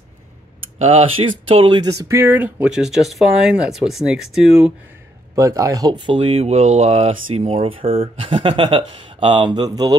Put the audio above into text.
She's totally disappeared, which is just fine. That's what snakes do. But I hopefully will see more of her. The little